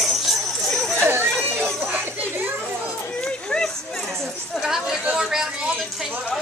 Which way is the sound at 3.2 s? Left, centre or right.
Centre.